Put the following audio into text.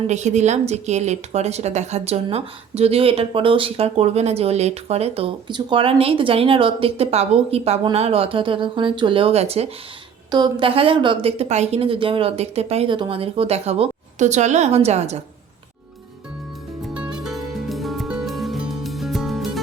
রেখে দিলাম যে কে লেট করে সেটা দেখার জন্য। যদিও এটার পরেও স্বীকার করবে না যে ও লেট করে, তো কিছু করার নেই। তো জানি না রথ দেখতে পাবো কি পাবো না, রথ হয়তো এতক্ষণে চলেও গেছে। তো দেখা যাক রথ দেখতে পাই কি না। যদি আমি রথ দেখতে পাই তো তোমাদেরকেও দেখাবো। তো চলো এখন যাওয়া যাক।